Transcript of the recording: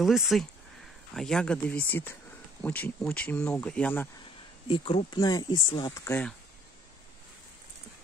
Лысый, а ягоды висит очень-очень много. И она и крупная, и сладкая.